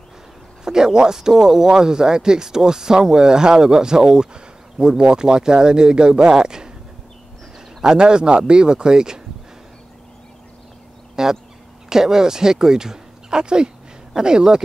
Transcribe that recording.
I forget what store it was. It was an antique store somewhere that had a bunch of old woodwork like that. I need to go back. I know it's not Beavercreek. I can't remember if it's Hickory. Actually, I need to look.